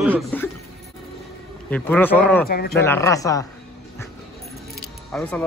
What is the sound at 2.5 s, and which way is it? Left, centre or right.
Speech, left.